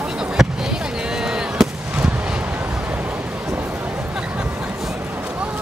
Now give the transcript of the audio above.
いいね。